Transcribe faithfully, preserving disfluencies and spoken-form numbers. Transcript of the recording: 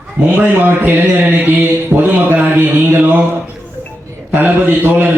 மும்பை மாவட்ட இளைஞர் அணிக்கு பொதுமக்களாகிய நீங்களும் தளபதி தோழர்.